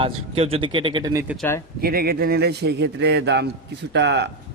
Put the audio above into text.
আর কেউ যদি কেটে কেটে নিতে চায়? কেটে কেটে নিলে সেই ক্ষেত্রে দাম কিছুটা।